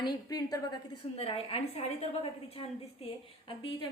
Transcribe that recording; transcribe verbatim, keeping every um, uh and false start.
आणि प्रिंट तर बघा किती सुंदर आहे आणि साडी तर बघा किती छान दिसते अगदी.